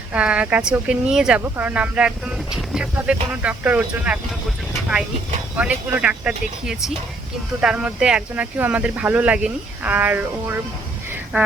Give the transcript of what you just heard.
কাছে ওকে নিয়ে যাব, কারণ আমরা একদম ঠিকঠাকভাবে কোনো ডক্টর ওর জন্য এখনও পর্যন্ত পাইনি। অনেকগুলো ডাক্তার দেখিয়েছি, কিন্তু তার মধ্যে একজনাকেও আমাদের ভালো লাগেনি। আর ওর